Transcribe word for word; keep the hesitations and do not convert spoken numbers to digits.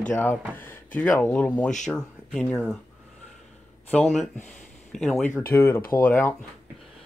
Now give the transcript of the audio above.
Job. If you've got a little moisture in your filament, in a week or two it'll pull it out.